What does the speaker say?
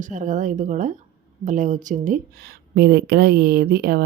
చూసారు కదా, ఇది కూడా భలే వచ్చింది. మీ దగ్గర ఏది.